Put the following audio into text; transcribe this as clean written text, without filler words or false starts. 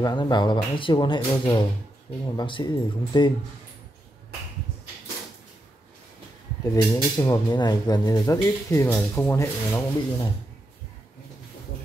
Bạn ấy bảo là bạn ấy chưa quan hệ bao giờ, thế nhưng mà bác sĩ thì không tin. Tại vì những cái trường hợp như này gần như là rất ít khi mà không quan hệ mà nó cũng bị như này.